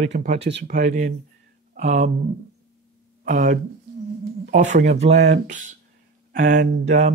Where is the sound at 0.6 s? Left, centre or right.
Right.